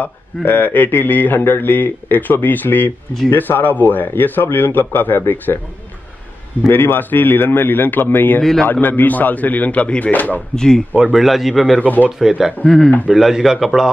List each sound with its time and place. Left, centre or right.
0.5 s a man's voice: left
6.7 s a man's voice: left
8.4 s speech: centre
8.8 s a man's voice: left
10.1 s a man's voice: left
10.5 s speech: centre
11.1 s a man's voice: centre
11.8 s a man's voice: left
12.2 s speech: centre
12.6 s speech: centre
13.2 s a man's voice: centre